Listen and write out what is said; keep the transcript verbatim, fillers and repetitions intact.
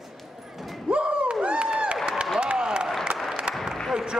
Woo! Right. Good job.